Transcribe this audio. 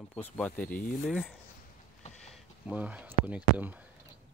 Am pus bateriile, mă conectăm.